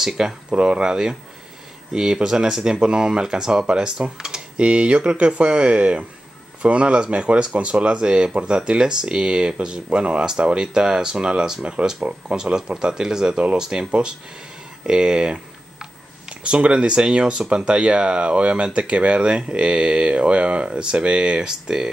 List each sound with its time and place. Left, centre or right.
0.5 s speech: centre